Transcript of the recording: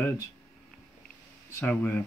Birds. So.